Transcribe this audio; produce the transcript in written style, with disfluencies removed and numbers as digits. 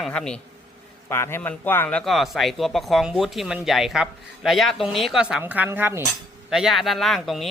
ครับนี่ ปาดให้มันกว้างแล้วก็ใส่ตัวประคองบูชที่มันใหญ่ครับ ระยะตรงนี้ก็สำคัญครับนี่ ระยะด้านล่างตรงนี้